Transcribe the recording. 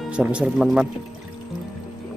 Besar-besar teman-teman.